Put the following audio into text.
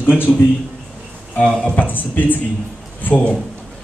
Going to be a participatory forum.